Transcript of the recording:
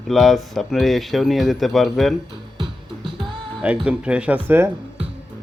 Plus আপনারা এসেও নিয়ে যেতে পারবেন, একদম ফ্রেশ আছে।